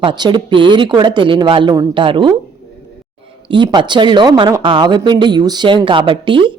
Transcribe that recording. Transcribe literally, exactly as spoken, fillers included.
పచ్చడి పేరు కూడా తెలియని వాళ్ళు ఉంటారు. ఈ పచ్చడిలో మనం ఆవపిండి యూజ్ చేయం కాబట్టి.